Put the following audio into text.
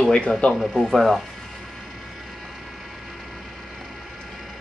维可洞的部分哦。